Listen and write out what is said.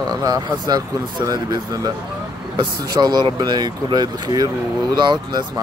أنا حاسس انها تكون السنة دي بإذن الله، بس ان شاء الله ربنا يكون رايد خير ودعوة الناس.